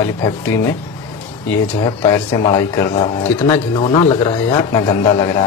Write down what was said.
वाली फैक्ट्री में ये जो है पैर से मड़ाई कर रहा है। कितना घिनौना लग रहा है यार, कितना गंदा लग रहा है।